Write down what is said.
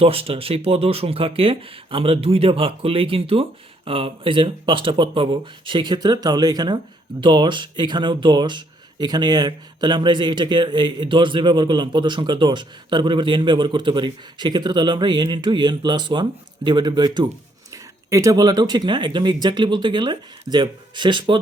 10টা, সেই পদ সংখ্যাকে আমরা 2 দিয়ে ভাগ করলেই কিন্তু এই যে 5টা পদ পাবো। সেই ক্ষেত্রে তাহলে এখানে 10, এখানেও 10, এখানে 1। তাহলে আমরা এই যে এটাকে এই 10 যে ব্যবহার করলাম, পদ সংখ্যা 10, তারপরে এবার এন ব্যবহার করতে পারি। সেক্ষেত্রে তাহলে আমরা n into n plus one divided by 2। এটা বলাটাও ঠিক না, একদম এক্স্যাক্টলি বলতে গেলে যে শেষ পদ।